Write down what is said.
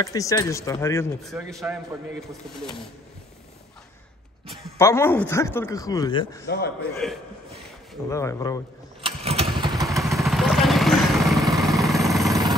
Как ты сядешь-то, горилник? Все решаем по мере поступления. По-моему, так только хуже, не? Давай, поехали. Ну, давай, пробуй.